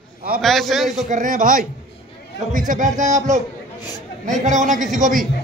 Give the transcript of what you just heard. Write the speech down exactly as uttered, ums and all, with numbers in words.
आप लोगों के लिए तो कर रहे हैं भाई, तो पीछे बैठ जाएं आप लोग, नहीं खड़े होना किसी को भी।